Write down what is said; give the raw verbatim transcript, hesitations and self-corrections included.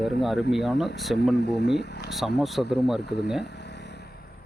பாருங்க, அருமையான செம்மண் பூமி, சமசதுரமாக இருக்குதுங்க.